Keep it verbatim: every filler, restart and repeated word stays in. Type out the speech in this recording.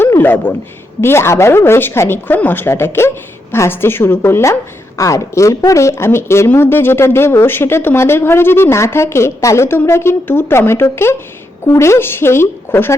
লবণ দিয়ে আবারও বেশ খানিকক্ষণ মশলাটাকে ভাজতে শুরু করলাম। আর এরপরে আমি এর মধ্যে যেটা দেব সেটা তোমাদের ঘরে যদি না থাকে তাহলে তোমরা কিন্তু টমেটোকে কুড়ে সেই খোসা।